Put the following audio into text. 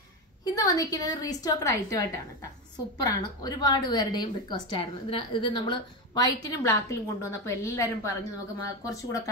ഇന്ന് വന്നിരിക്കുന്നത് restocked item ആയിട്ടാണ് കേട്ടോ. സൂപ്പറാണ്. ഒരുപാട് പേരുടെയും റിക്വസ്റ്റ് ആയിരുന്നു. ഇത് നമ്മൾ വൈറ്റിനും ബ്ലാക്കിലും കൊണ്ടുവന്നപ്പോൾ എല്ലാവരും പറഞ്ഞു നമുക്ക് കുറച്ചുകൂടെ.